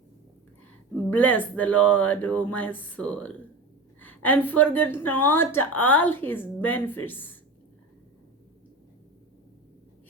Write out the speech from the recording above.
Bless the Lord, O my soul, and forget not all his benefits.